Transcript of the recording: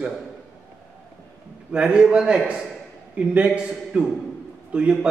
Variable x index 2, तो ये।